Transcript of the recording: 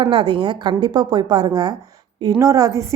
பண்ணாதீங்க, கண்டிப்பாக போய் பாருங்கள். இன்னொரு அதிசயம்.